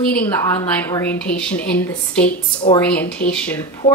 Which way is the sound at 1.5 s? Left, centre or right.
Left.